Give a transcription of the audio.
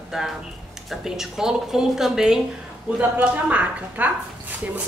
Da Pentcolor, como também o da própria marca, tá? Temos